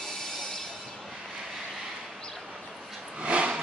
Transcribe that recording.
(no speech)